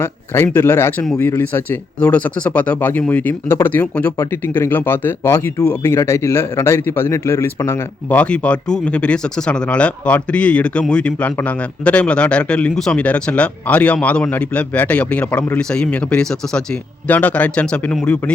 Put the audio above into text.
Crime thriller action movie release ஆச்சு. அதோட சக்சஸை பார்த்த பாகி மூவி டீம் அந்த படத்தையும் கொஞ்சம் பட்டி டிங்கரிங்லாம் பார்த்து பாகி 2 அப்படிங்கிற டைட்டில் 2018 ரிலீஸ் பண்ணாங்க. பாகி பார்ட் 2 மிகப்பெரிய சக்சஸ் ஆனதுனால பார்ட் 3 எடுக்க movie team plan பண்ணாங்க. அந்த டைம்ல தான் டைரக்டர் லிங்குசாமி டைரக்ஷன்ல ஆர்யா மாதவன் நடிப்புல வேட்டை அப்படிங்கிற படம் ரிலீஸ் ஆகி மிகப்பெரிய சக்சஸ் ஆச்சு. இதாண்டா கரெக்ட் சான்ஸ் அப்படின்னு முடிவு பண்ணி.